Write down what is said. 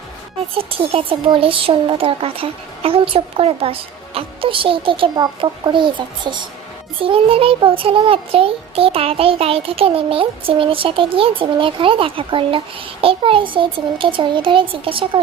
আচ্ছা ঠিক আছে, বলিস, শুনবো তোর কথা। এখন চুপ করে বস, এত সেই থেকে বক বক করেই যাচ্ছিস। জিমিনদের বাড়ি পৌঁছানো মাত্রই তে তাড়াতাড়ি গাড়ি থেকে নেমে জিমিনের সাথে গিয়ে জিমিনের ঘরে দেখা করলো। এরপরে সে জিমিনকে জড়িয়ে ধরে জিজ্ঞাসা করলো।